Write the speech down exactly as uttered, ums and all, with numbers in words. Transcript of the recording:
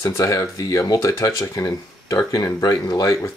Since I have the uh, multi-touch, I can darken and brighten the light with